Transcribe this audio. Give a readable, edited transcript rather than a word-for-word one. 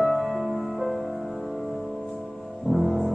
(no speech)